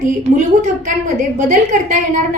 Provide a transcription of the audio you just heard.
मूलभूत हक्कांमध्ये बदल करता येणार.